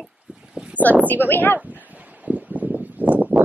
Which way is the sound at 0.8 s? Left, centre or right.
Right.